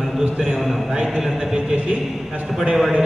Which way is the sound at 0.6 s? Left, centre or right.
Centre.